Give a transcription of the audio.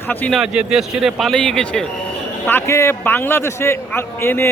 হাসিনা যে দেশ ছেড়ে পালিয়ে গেছে, তাকে বাংলাদেশে এনে।